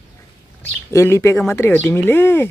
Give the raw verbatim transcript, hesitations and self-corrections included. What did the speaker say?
ए लिपेको मात्रै हो तिमीले?